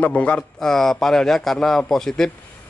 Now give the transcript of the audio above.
Membongkar panelnya karena positif.